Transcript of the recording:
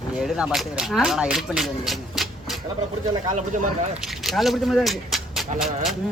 நீ எடு, நான் பார்த்துக்கிறேன். நான் எடிட் பண்ணிட்டு வந்துக்கிறேன். அப்புறம் பிடிச்ச காலைல பிடிச்ச மாதிரி இருக்கா? காலைல பிடிச்ச மாதிரி தான் இருக்கு. காலைல.